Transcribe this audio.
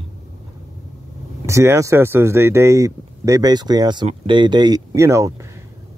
See, the ancestors, they basically answer, they you know,